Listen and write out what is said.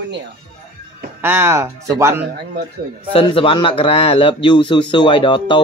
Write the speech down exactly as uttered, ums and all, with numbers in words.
អាសវណ្ណ អញមើលឃើញ សិនសវណ្ណមករា love you ស៊ូស៊ូ idol.